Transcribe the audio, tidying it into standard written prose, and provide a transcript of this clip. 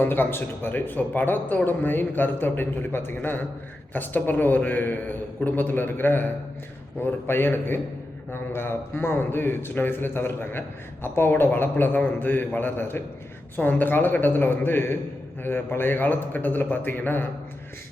வந்து காமிச்சிட்டு இருப்பார். ஸோ படத்தோட மெயின் கருத்து அப்படின்னு சொல்லி பார்த்தீங்கன்னா, கஷ்டப்படுற ஒரு குடும்பத்தில் இருக்கிற ஒரு பையனுக்கு அவங்க அம்மா வந்து சின்ன வயசுலேயே தவறிடுறாங்க. அப்பாவோட வளர்ப்பில் தான் வந்து வளர்றாரு. ஸோ அந்த காலகட்டத்தில் வந்து பழைய காலகட்டத்தில் பார்த்தீங்கன்னா.